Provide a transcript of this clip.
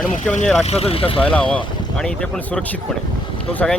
आणि मुख्य म्हणजे राष्ट्राचा विकास व्हायला हवा आणि ते पण सुरक्षितपणे. तो सगळ्यांची.